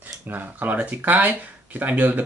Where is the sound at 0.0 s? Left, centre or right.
Right.